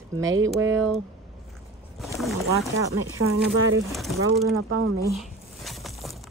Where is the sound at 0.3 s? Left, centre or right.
Right.